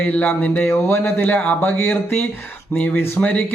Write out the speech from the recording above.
നിന്റെ യൗവനത്തിലെ അപകീർത്തി നീ വിസ്മരിക്കും.